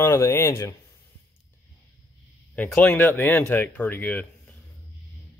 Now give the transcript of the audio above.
Front of the engine and cleaned up the intake pretty good.